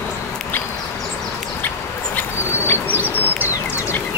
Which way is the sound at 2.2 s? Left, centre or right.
Left.